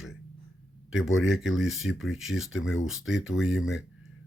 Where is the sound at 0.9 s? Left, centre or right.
Centre.